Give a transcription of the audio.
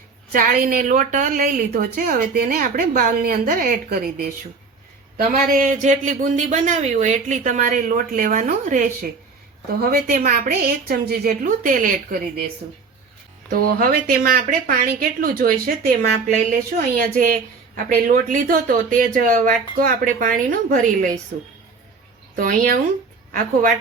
ચાળીને લોટ લઈ લીધો છે. હવે તેને આપણે બાઉલની અંદર એડ કરી દઈશું. તમારે જેટલી બુંદી બનાવવી હોય એટલી તમારે લોટ લેવાનો રહેશે. તો હવે તેમાં આપણે 1 ચમચી જેટલું તેલ એડ કરી દઈશું. તો હવે તેમાં આપણે પાણી કેટલું જોઈશે તે માપ લઈ લેશું. અહીંયા જે આપણે લોટ લીધો તો તે જ વાટકો આપણે પાણીનો ભરી લઈશું. તો અહીંયા હું આખો વાટકો.